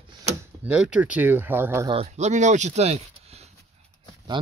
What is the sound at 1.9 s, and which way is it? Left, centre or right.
Speech, right.